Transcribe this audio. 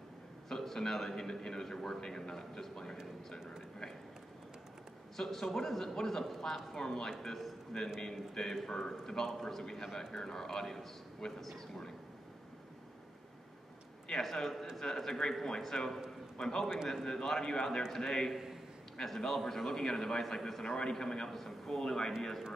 So now that he knows you're working and not just playing games, right? Right. So what does a platform like this then mean, Dave, for developers that we have out here in our audience with us this morning? Yeah, so it's a great point. So I'm hoping that a lot of you out there today, as developers, are looking at a device like this and already coming up with some cool new ideas for